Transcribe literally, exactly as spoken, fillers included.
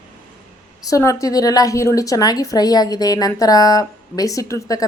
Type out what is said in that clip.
So ನೋಡ್ತಿದ್ದೀರಲ್ಲ, ಈರುಳ್ಳಿ ಚೆನ್ನಾಗಿ fry ಆಗಿದೆ. ನಂತರ ಬೇಯಿಸಿಟ್ಟಿರ್ತಕ್ಕಂಥ.